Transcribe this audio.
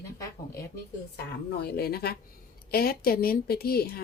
นะคะของแอดนี่คือ3หน่วยเลยนะคะ แอดจะเน้นไปที่